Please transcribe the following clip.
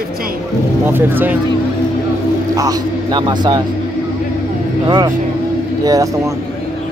115. Ah, not my size. Yeah, that's the one.